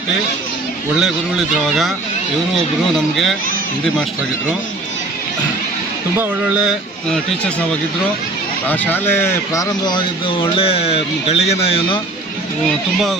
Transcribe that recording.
ಒಳ್ಳೆ ಗುರುಗಳಿದ್ರು ಅವಾಗ. ಇವರು ಒಬ್ಬರು ನಮಗೆ ಹಿಂದಿ ಮಾಸ್ಟರ್ ಆಗಿದ್ದರು. ತುಂಬ ಒಳ್ಳೊಳ್ಳೆ ಟೀಚರ್ಸ್ ಅವಾಗಿದ್ದರು. ಆ ಶಾಲೆ ಪ್ರಾರಂಭವಾಗಿದ್ದು ಒಳ್ಳೆ ಗಳಿಗೆನ ಏನೋ ತುಂಬ.